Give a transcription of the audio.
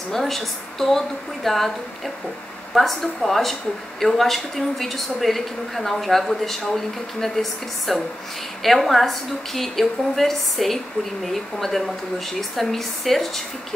Manchas, todo cuidado é pouco. O ácido kójico, eu acho que eu tenho um vídeo sobre ele aqui no canal já, vou deixar o link aqui na descrição. É um ácido que eu conversei por e-mail com uma dermatologista, me certifiquei.